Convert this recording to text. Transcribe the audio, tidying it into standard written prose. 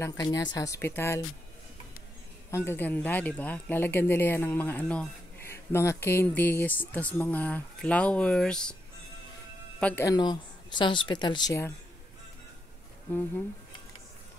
Ang kanya sa hospital. Ang gaganda, di ba? Lalagyan nila yan ng mga ano, mga candies, tas mga flowers. Pag ano, sa hospital siya.